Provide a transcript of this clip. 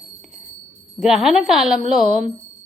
గ్రహణ కాలంలో.